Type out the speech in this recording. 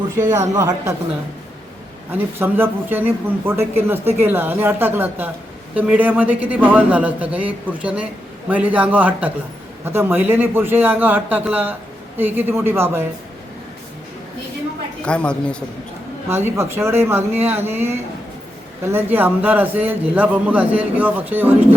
पुरुषाच्या अंगावर हात टाकणं आणि समजा पुरुषांनी प्रोटेक्ट नसतं केलं आणि हात टाकला असता तर मीडियामध्ये किती बवाल झाला असता का एक पुरुषाने महिलेच्या अंगावर हात टाकला. आता महिलेने पुरुषाच्या अंगावर हात टाकला तर ही किती मोठी बाब आहे. काय मागणी आहे सर तुमची? माझी पक्षाकडे मागणी आहे आणि कल्याणचे आमदार असेल, जिल्हा प्रमुख असेल किंवा पक्षाचे वरिष्ठ.